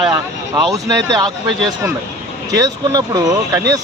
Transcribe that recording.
హౌస్ని అయితే ఆక్యుపై చేసుకుంది. చేసుకున్నప్పుడు కనీసం